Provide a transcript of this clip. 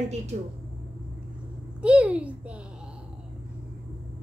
22. Tuesday.